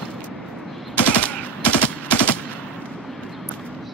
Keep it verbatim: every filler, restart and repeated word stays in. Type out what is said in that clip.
(no speech)